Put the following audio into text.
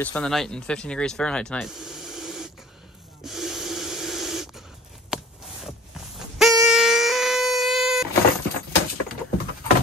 Spend the night in 15 degrees Fahrenheit tonight.